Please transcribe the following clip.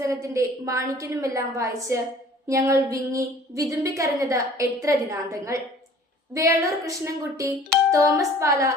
ത്തിന്റെ മാണിക്യനുമെല്ലാം വായിച്ച് ഞങ്ങൾ വിങ്ങി വിതുമ്പിക്കരഞ്ഞത് എത്ര ദിനാന്തങ്ങൾ. വേളൂർ കൃഷ്ണൻകുട്ടി, തോമസ് പാല.